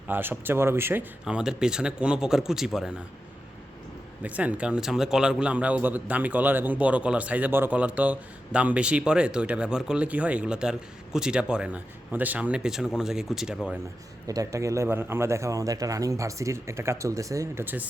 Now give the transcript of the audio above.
আর সবচেয়ে বড় বিষয়, আমাদের পেছনে কোনো প্রকার কুচি পড়ে না, দেখছেন? কারণ হচ্ছে আমাদের কলারগুলো আমরা ওভাবে দামি কলার এবং বড় কলার, সাইজে বড় কলার তো দাম বেশিই পড়ে, তো এটা ব্যবহার করলে কি হয়, এগুলোতে আর কুচিটা পড়ে না। আমাদের সামনে পেছনে কোনো জায়গায় কুচিটা পড়ে না। এটা একটা গেলে। এবার আমরা দেখাবো আমাদের একটা রানিং ভার্সিটির একটা কাজ চলতেছে। এটা হচ্ছে।